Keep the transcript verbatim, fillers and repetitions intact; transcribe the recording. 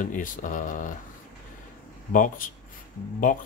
Is a box box.